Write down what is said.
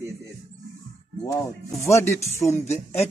Yes. Wow. You've heard it from the.